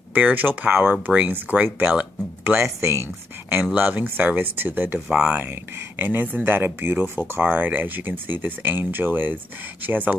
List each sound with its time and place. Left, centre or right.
0.1 s speech: right
2.6 s speech: right
3.7 s speech: right
5.1 s speech: centre
5.5 s speech: right